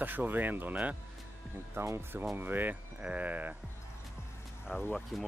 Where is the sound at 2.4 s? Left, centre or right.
Right.